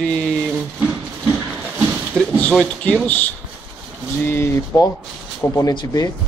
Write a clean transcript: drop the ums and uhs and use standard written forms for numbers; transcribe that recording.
De 18 quilos de pó, componente B.